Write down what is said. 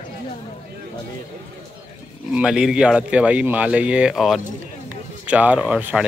मलीर की आड़त के भाई माल है ये, और 4 और साढ़े।